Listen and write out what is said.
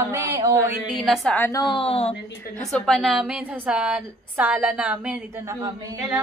Kami. Oh, hindi na sa ano, Oo, nandito na sa sopa kami. Namin, sa sala namin, dito na kami. Kailangan.